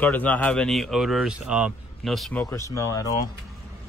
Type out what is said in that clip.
Car does not have any odors, no smoke or smell at all.